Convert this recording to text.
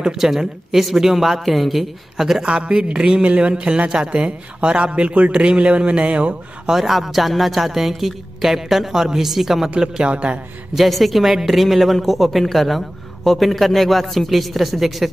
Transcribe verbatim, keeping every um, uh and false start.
YouTube channel. इस video में बात करेंगे, अगर आप भी ड्रीम इलेवन खेलना चाहते हैं और आप बिल्कुल ड्रीम इलेवन में नए हो और आप जानना चाहते हैं कि कैप्टन और वीसी का मतलब क्या होता है। जैसे कि मैं ड्रीम इलेवन को ओपन कर रहा हूँ। ओपन करने के बाद सिंपली इस तरह से देख सकते।